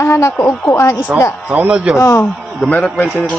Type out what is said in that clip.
Ako og kuan isda. Sa una jud. Oh. Gamay ra pa.